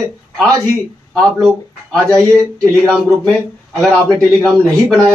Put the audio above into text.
आज ही आप लोग आ जाइए टेलीग्राम ग्रुप में। अगर आपने टेलीग्राम नहीं बनाया।